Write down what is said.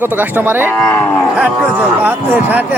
কত কাস্টমারে? 60 করেছে, 72, 60।